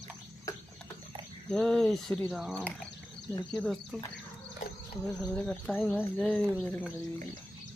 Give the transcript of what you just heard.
जय श्री राम। देखिए दोस्तों, सुबह सवेरे का टाइम है। जय बजरंगबली जी।